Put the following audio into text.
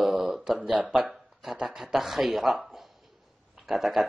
Terdapat kata-kata khaira. Kata-kata